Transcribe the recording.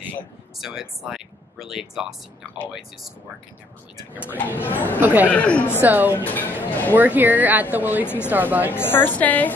So it's like really exhausting to always do schoolwork and never really take a break. Okay, so we're here at the Willie T Starbucks. First day.